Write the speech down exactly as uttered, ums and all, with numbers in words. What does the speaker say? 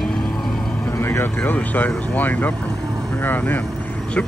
And they got the other side is lined up from here on in. Super.